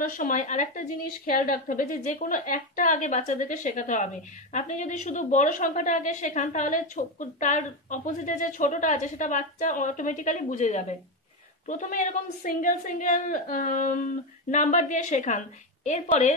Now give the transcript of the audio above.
সময় আরেকটা জিনিস খেয়াল রাখতে হবে যে যে কোনো একটা আগে বাচ্চাদেরকে শেখাতে হবে। আপনি যদি শুধু বড় সংখ্যাটা আগে শেখান তাহলে তার অপোজিটে যে ছোটটা আছে সেটা বাচ্চা অটোমেটিক্যালি বুঝে যাবে। প্রথমে এরকম single single number দিয়ে শেখান, এরপরে।